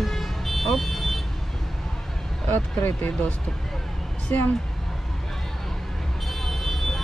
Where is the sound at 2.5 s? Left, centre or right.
Left.